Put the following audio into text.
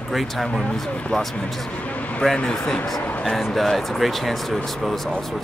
Great time where music was blossoming into brand new things, and it's a great chance to expose all sorts.